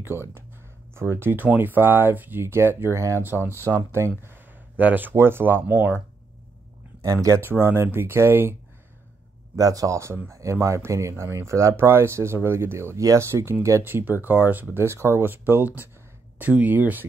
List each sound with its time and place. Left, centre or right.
0.0 s speech: right
3.3 s speech: left
3.9 s speech: right
7.0 s speech: right
7.4 s speech: right
9.6 s speech: right